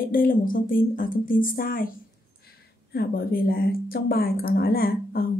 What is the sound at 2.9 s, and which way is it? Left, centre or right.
Speech, left.